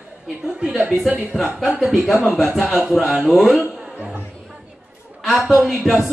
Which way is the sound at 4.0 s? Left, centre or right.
Right.